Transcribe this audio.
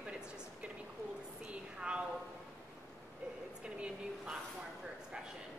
But it's just going to be cool to see how it's going to be a new platform for expression.